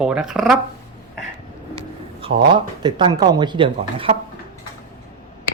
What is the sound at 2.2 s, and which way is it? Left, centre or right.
Speech, right.